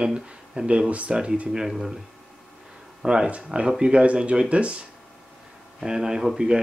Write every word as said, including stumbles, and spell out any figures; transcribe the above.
And, and they will start eating regularly. All right, I hope you guys enjoyed this, and I hope you guys